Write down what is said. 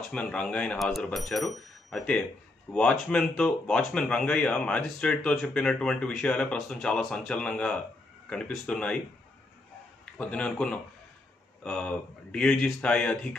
Watchman రంగయ్యని హాజరుపరిచారు. అయితే watchman Rangayya మ్యాజిస్ట్రేట్తో చెప్పినటువంటి విషయాలే ప్రస్తుతం చాలా సంచలనంగా కనిపిస్తున్నాయి. పొద్దునే అనుకున్నాం, డిఐజీ స్థాయి అధికారి.